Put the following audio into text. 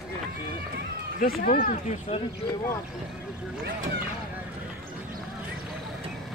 Dest bo ku tu serî.